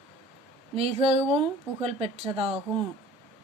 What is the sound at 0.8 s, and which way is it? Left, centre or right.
A woman's voice, centre.